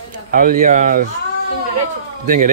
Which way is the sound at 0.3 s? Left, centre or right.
Right.